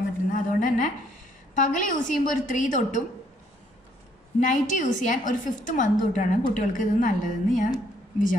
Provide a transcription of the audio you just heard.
പറ്റുന്നത്. അതുകൊണ്ട് തന്നെ പകൽ യൂസ് ചെയ്യുമ്പോൾ ഒരു 3 തൊട്ടും നൈറ്റ് യൂസ് ചെയ്യാൻ ഒരു 5th month തൊട്ടാണ് കുട്ടികൾക്ക് ഇത് നല്ലതെന്ന് ഞാൻ വിചാരിക്കുന്നു.